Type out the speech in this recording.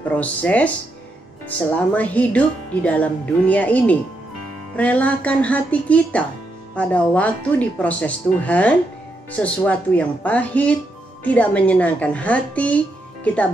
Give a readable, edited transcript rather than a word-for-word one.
Proses selama hidup di dalam dunia ini. Relakan hati kita pada waktu diproses Tuhan, sesuatu yang pahit, tidak menyenangkan hati, kita.